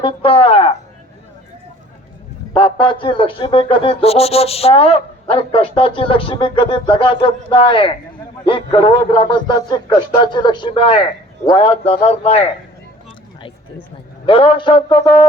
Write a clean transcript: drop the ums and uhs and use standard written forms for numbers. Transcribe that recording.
निमित्त. पापाची लक्ष्मी कधी जगू देत नाही आणि कष्टाची लक्ष्मी कधी जगा देत नाही. ही कडवं ग्रामस्थांची कष्टाची लक्ष्मी आहे, वाया जाणार नाही. ऐकतेच नाही. निरोग शांतता.